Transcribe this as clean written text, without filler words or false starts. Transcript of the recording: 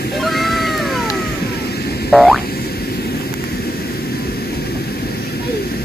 (no speech)